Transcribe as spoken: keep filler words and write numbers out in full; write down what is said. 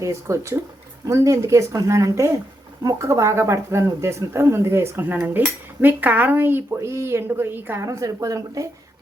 వేసుకోవచ్చు. ముందు ఎందుకు వేసుకుంటున్నానంటే ముక్కకు బాగా పడుతుందన్న ఉద్దేశంతో ముందుగా వేసుకుంటున్నానండి. మీకు కారం ఈ ఈ ఎండు ఈ కారం సరిపోదనుకుంటే.